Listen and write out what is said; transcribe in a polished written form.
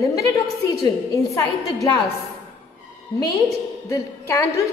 Limited oxygen inside the glass made the candle